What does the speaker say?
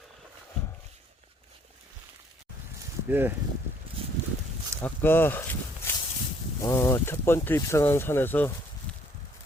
예, 아까 첫 번째 입산한 산에서.